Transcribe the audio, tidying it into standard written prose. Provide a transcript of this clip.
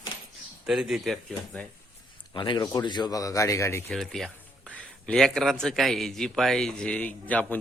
तरी ते त्यात खेळत नाही. आणि इकडं कोडीशिवाय बघा, गाडी गाडी खेळत या. लेकरांचं काय आहे, जी पाहिजे जे आपण.